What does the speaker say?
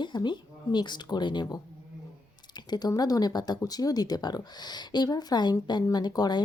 আমি মিক্সড করে নেব। এতে তোমরা ধনেপাতা কুচিও দিতে পারো। এবার ফ্রাইং প্যান মানে কড়াইয়ের।